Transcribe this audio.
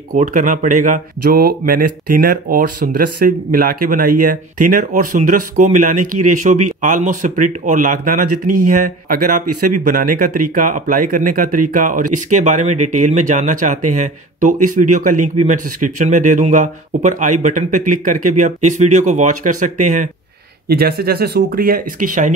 Coat करना पड़ेगा, जो मैंने थिनर और सुंदरस से मिला के बनाई है। थिनर और सुंदरस को मिलाने की रेशो भी ऑलमोस्ट स्प्रिट और लाखदाना जितनी ही है। अगर आप इसे भी बनाने का तरीका, अप्लाई करने का तरीका और इसके बारे में डिटेल में जानना चाहते हैं तो इस वीडियो का लिंक भी मैं डिस्क्रिप्शन में दे दूंगा। ऊपर आई बटन पर क्लिक करके भी आप इस वीडियो को वॉच कर सकते हैं। ये जैसे जैसे सूख रही है इसकी शाइनिंग।